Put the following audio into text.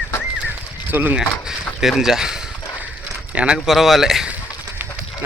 சொல்லுங்கள் தெரிஞ்சா. எனக்கு பரவாயில்ல.